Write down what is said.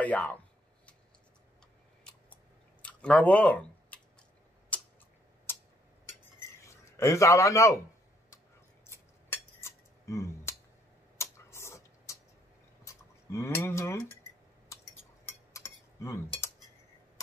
Y'all. I was. And it's all I know. Mm. Mm-hmm. Mm.